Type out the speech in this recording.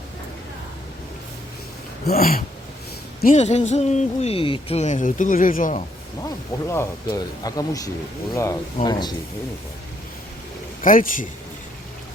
니는 생선구이 중에서 어떤 걸 제일 좋아하노? 나는 볼락, 그 아까무시, 볼락, 갈치 이런 거 좋아해. 갈치.